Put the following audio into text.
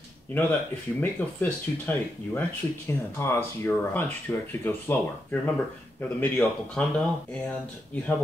You know that if you make a fist too tight, you actually can cause your punch to actually go slower. If you remember, you have the medial epicondyle, and you have a